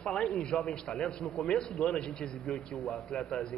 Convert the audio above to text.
Falar em jovens talentos, no começo do ano a gente exibiu aqui o atleta.